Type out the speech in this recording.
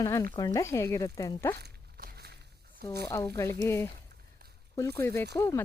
ಅಂದ್ಕೊಂಡೆ ಹೇಗಿರುತ್ತೆ ಅಂತ. ಸೊ ಅವುಗಳಿಗೆ ಹುಲ್ಲು ಕುಯ್ಬೇಕು.